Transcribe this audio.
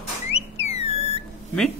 Me?